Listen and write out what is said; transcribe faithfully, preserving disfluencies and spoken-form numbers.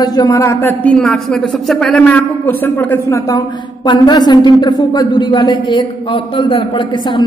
जो हमारा आता है तीन मार्क्स में। तो सबसे पहले मैं आपको क्वेश्चन पढ़कर सुनाता हूँ। पंद्रह सेंटीमीटर फोकस दूरी वाले एक अवतल दर्पण के सामने।